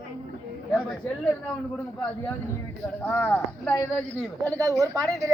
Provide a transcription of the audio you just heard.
எப்ப செல்லு இருந்தா ஒண்ணு கொடுங்கப்பா, அதையாவது நீ வீட்டு கிடக்கு. இந்தா ஏதாச்சும் நீ. எனக்கு அது ஒரு பாடையும் தெரியாது.